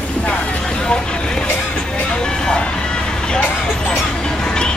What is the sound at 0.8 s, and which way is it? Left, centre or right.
Vehicle, centre.